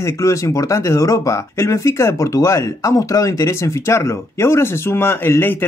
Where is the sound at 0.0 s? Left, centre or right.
Left.